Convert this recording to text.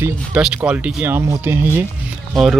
Best quality के आम होते हैं ये। और।